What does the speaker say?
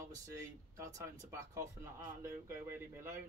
Obviously, I tell him to back off and like, ah, Luke, go away, leave me alone.